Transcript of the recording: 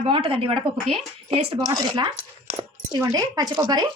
బాగుంటుందండి వడపప్పుకి, టేస్ట్ బాగుంటుంది ఇట్లా. ఇదిగోండి పచ్చి కొబ్బరి.